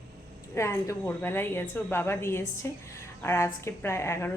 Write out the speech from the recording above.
Ryan তো ভোরবেলায় গেছে, ওর বাবা দিয়ে এসছে। আর আজকে প্রায় 11।